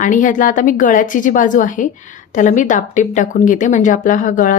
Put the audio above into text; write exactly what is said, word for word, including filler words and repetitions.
आणि ह्यातला आता मी गळ्याची जी बाजू आहे त्याला मी दापटीप टाकून घेते, म्हणजे आपला हा गळा.